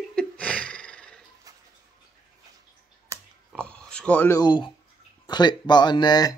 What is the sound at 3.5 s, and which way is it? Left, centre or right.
Speech, centre.